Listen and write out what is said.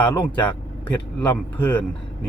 ลงจากเพชรลำเพลิน